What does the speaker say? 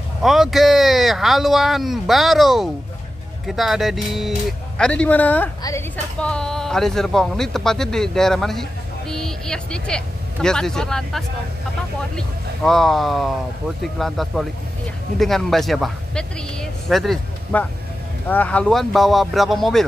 Oke, haluan baru. Kita ada di mana? Ada di Serpong. Ada di Serpong. Ini tepatnya di daerah mana sih? Di ISDC. Tempat ISDC. Korlantas apa Polri. Oh, Pusdik Lantas Polri. Iya. Ini dengan Mbak siapa? Beatrice. Beatrice. Mbak, haluan bawa berapa mobil?